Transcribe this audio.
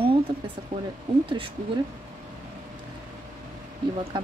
Porque essa cor é ultra escura. E eu vou acabar.